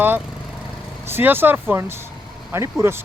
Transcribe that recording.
CSR funds आणि पुरस्कार.